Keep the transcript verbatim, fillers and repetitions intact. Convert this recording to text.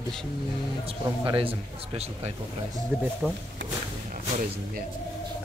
The sheep. It's from Khorezm, special type of rice. This is the best one. Yeah, Khorezm, yeah.